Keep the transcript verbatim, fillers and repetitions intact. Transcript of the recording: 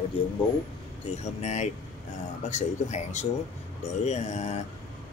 Bệnh viện Ung Bướu. Thì hôm nay à, bác sĩ có hẹn xuống để à,